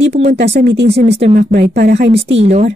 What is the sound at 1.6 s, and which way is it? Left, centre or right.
Speech, right.